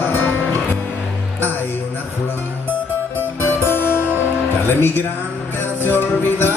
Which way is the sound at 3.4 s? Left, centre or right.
Left.